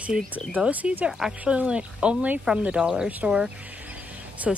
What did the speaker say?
Seeds, those seeds are actually only from the dollar store. So